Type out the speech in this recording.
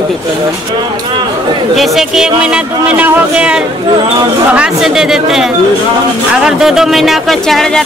देते हैं। जैसे कि 1 महीना 2 महीना हो गया तो हाथ से दे देते हैं। अगर 2-2 महीना का चढ़ जाता।